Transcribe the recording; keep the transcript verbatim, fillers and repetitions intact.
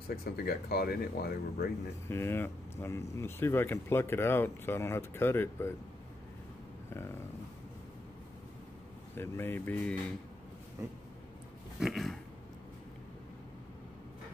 Looks like something got caught in it while they were braiding it. Yeah, I'm gonna see if I can pluck it out so I don't have to cut it, but uh, it may be. Oh.